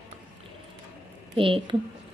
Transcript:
एक।